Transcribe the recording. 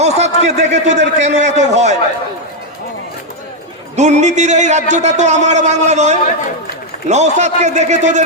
নওশাদকে দেখে তোদের কেন এত ভয়? দুর্নীতির এই রাজ্যটা তো আমার বাংলা নয়। নওশাদকে দেখে তোদের।